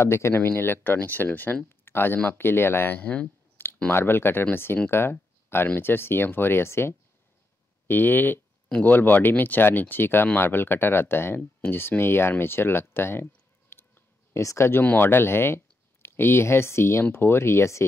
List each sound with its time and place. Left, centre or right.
0.0 s speech: left
3.6 s a sound: left
3.9 s speech: left
14.3 s speech: left
14.7 s speech: left